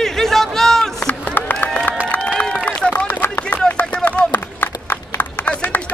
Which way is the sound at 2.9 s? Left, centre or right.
Left.